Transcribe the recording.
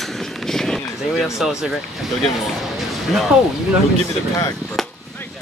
Does anybody else sell a cigarette? Go get me one. No, you don't. Go give me the pack, bro.